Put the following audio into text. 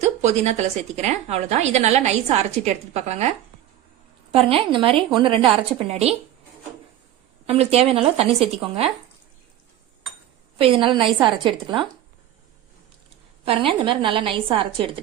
புதினா தழை சேர்த்திக்கிறேன். அவ்வளோதான். இதை நல்லா நைஸாக அரைச்சிட்டு எடுத்துட்டு பார்க்கலாங்க. பாருங்க, இந்த மாதிரி 1-2 அரைச்ச பின்னாடி நம்மளுக்கு தேவையான அளவு தண்ணி சேர்த்திக்கோங்க. இப்போ இது நல்லா நைஸாக அரைச்சி எடுத்துக்கலாம். பாருங்க, இந்த மாதிரி நல்லா நைஸாக அரைச்சி எடுத்துட்டு.